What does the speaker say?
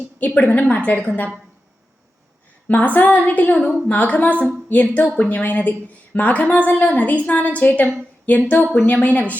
ఇప్పుడు మనం మాట్లాడుకుందాం. మాసాలన్నిటిలోనూ మాఘమాసం ఎంతో పుణ్యమైనది. మాఘమాసంలో నదీ స్నానం చేయటం ఎంతో పుణ్యమైన విషయం.